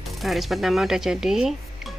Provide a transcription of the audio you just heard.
Baris pertama udah jadi.